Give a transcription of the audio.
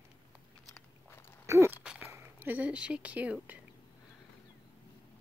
Isn't she cute?